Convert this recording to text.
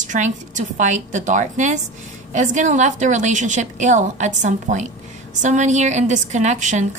Strength to fight the darkness is going to left the relationship ill at some point. Someone here in this connection